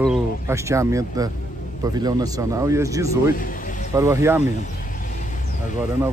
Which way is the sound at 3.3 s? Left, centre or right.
Left.